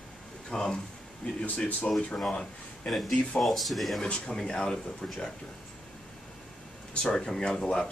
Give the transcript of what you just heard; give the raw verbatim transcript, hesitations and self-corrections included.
come, you'll see it slowly turn on, and it defaults to the image coming out of the projector. Sorry, coming out of the laptop.